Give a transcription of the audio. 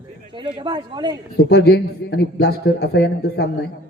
Super gents आणि blaster असा यानंतर सामना आहे.